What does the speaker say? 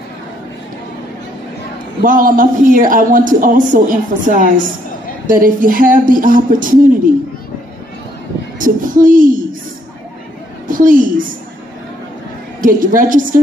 While I'm up here, I want to also emphasize that if you have the opportunity to please, please get registered.